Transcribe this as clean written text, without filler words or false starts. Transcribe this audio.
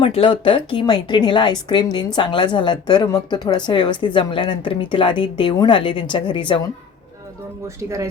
म्हटलं होतं की मैत्रिणीला आईस्क्रीम देईन चांगला झाला तर. मग तो थोडासा व्यवस्थित जमल्यानंतर मी तिला आधी देऊन आले त्यांच्या घरी जाऊन. दोन गोष्टी करायच्या.